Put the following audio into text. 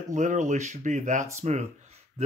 It literally should be that smooth.